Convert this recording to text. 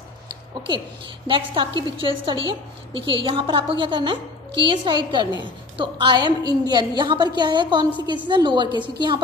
Okay, next आपकी picture study है। देखिए यहाँ पर आपको क्या करना है, केस राइट करने हैं। तो I am Indian, यहाँ पर क्या है, कौन सी केसेस है, लोअर केस, क्योंकि यहाँ पर।